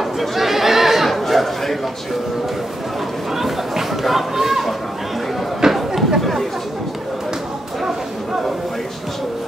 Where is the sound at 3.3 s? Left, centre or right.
Centre.